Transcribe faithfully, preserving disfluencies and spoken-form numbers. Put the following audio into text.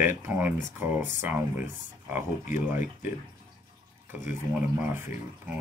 That poem is called Soundless. I hope you liked it, 'cause it's one of my favorite poems.